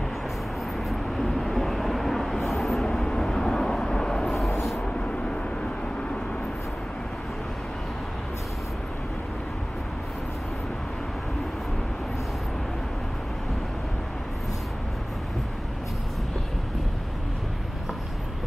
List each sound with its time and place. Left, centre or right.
0.8 s vehicle: centre
4.5 s vehicle: left
4.8 s vehicle: centre